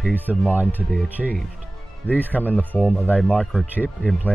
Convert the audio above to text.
Peace of mind to be achieved. These come in the form of a microchip implanted.